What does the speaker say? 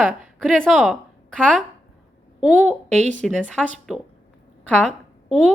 그래서 각 OAC는 40도, 각